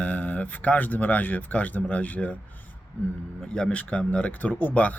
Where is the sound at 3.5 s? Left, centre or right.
Centre.